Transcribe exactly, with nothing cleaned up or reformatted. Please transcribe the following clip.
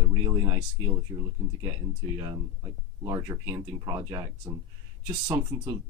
A really nice scale if you're looking to get into um, like larger painting projects and just something to